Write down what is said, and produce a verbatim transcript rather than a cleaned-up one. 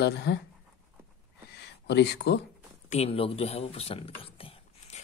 है और इसको तीन लोग जो है वो पसंद करते हैं।